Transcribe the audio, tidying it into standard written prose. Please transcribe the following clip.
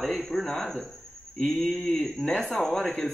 Por nada. E nessa hora que ele